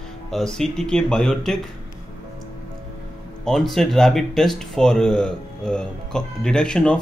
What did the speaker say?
CTK Biotech on-site rapid test for detection of